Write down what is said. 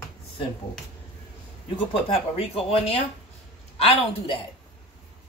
Simple. You could put paprika on there. I don't do that.